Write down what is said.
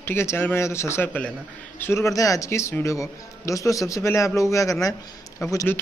ठीक है। चैनल बनाया तो सब्सक्राइब कर लेना। शुरू करते हैं आज की इस वीडियो को। दोस्तों सबसे पहले आप लोगों को क्या करना है, आपको।